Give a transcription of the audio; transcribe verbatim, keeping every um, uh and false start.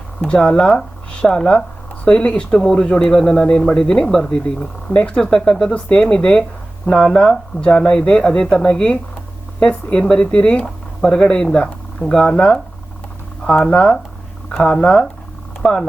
ಜಾಲ, ಶಾಲಾ. ಸೊ ಇಲ್ಲಿ ಇಷ್ಟು ಮೂರು ಜೋಡಿಗಳನ್ನು ನಾನು ಏನು ಮಾಡಿದ್ದೀನಿ? ಬರೆದಿದ್ದೀನಿ. ನೆಕ್ಸ್ಟ್ ಇರ್ತಕ್ಕಂಥದ್ದು ಸೇಮ್ ಇದೆ, ನಾನಾ, ಜಾನ ಇದೆ. ಅದೇ ತರನಾಗಿ ಎಸ್, ಏನು ಬರಿತೀರಿ ಹೊರಗಡೆಯಿಂದ? ಗಾನ, ಆನ, ಖಾನ, ಪಾನ.